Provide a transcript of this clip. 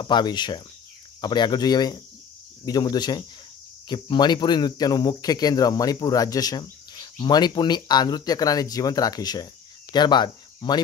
અપાવી છે. આપણે આગળ જોઈએ. હવે બીજો મુદ્દો છે કે મણિપુરી નૃત્યનું મુખ્ય કેન્દ્ર મણિપુર રાજ્ય છે. મણિપુરની આ નૃત્ય કલાને જીવંત રાખી છે. ત્યારબાદ.